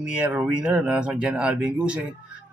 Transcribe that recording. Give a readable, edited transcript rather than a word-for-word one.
Premier winner na sa John Alvin Guce.